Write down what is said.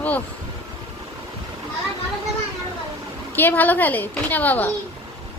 ও, কে ভালো খেলে, তুই না বাবা?